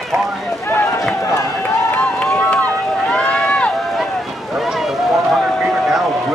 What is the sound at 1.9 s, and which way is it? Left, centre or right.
Run, centre.